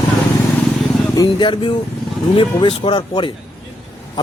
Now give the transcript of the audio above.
Interview রুমে প্রবেশ করার পরে।